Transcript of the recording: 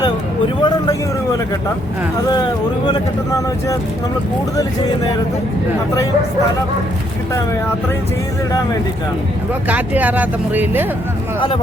ഒരുപാടുണ്ടെങ്കിൽ ഒരുപോലെ കെട്ടാം. അത് ഒരുപോലെ കെട്ടുന്നതെന്ന് വെച്ചാൽ നമ്മൾ കൂടുതൽ ചെയ്യുന്നിടത്ത് അത്രയും സ്ഥലം കിട്ടാൻ അത്രയും ചെയ്തിടാൻ വേണ്ടിയിട്ടാണ്. അപ്പോൾ കാറ്റ് കയറാത്ത മുറിയിൽ. അല്ല.